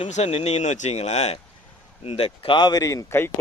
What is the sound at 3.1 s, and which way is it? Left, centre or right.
Speech, left.